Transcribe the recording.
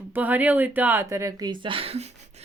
Погорілий театр якийсь.